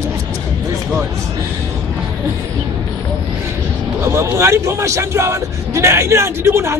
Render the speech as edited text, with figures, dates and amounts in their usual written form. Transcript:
Praise God. Mwari ndo mashandiro avana. Ini handidi munhu.